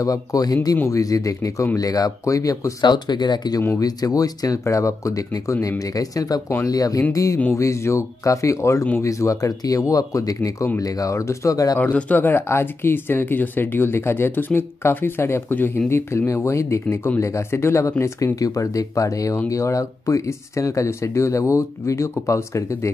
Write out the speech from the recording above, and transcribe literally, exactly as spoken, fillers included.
अब आपको हिंदी मूवीज ही देखने को मिलेगा। आप कोई भी आपको साउथ वगैरह की जो मूवीज है वो इस चैनल पर अब आपको देखने को नहीं मिलेगा। इस चैनल पर आपको ओनली अब हिंदी मूवीज जो काफी ओल्ड मूवीज हुआ करती है वो आपको देखने को मिलेगा। और दोस्तों अगर और दोस्तों अगर आज की इस चैनल की जो शेड्यूल देखा जाए तो उसमें काफी सारे आपको जो हिंदी फिल्में वही देखने को मिलेगा। शेड्यूल आप अपने स्क्रीन के ऊपर देख पा रहे होंगे और आप इस चैनल का जो शेड्यूल है वो वीडियो को पॉज करके देख।